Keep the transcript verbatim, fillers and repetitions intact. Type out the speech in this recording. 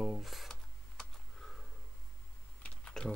twelve.